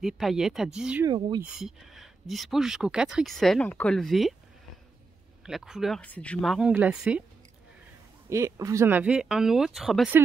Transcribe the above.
Des paillettes à 18 € ici. Dispo jusqu'au 4XL en col V. La couleur, c'est du marron glacé. Et vous en avez un autre. Bah, c'est